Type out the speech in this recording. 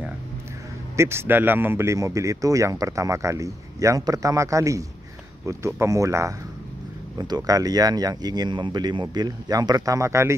Tips dalam membeli mobil itu yang pertama kali untuk pemula, untuk kalian yang ingin membeli mobil, yang pertama kali.